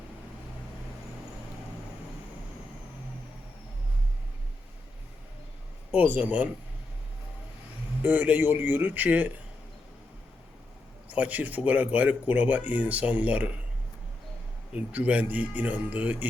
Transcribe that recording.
O zaman öyle yol yürü ki fakir, fukara, garip, kuraba insanlar güvendiği, inandığı,